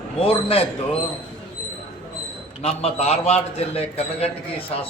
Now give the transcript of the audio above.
ಮೂರನೇದ್ದು, ನಮ್ಮ ಧಾರವಾಡ ಜಿಲ್ಲೆ ಕಲಘಟಗಿ ಶಾಸಕ.